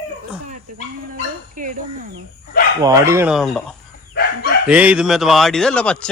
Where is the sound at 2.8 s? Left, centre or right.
Centre.